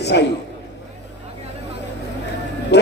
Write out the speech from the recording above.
Sai.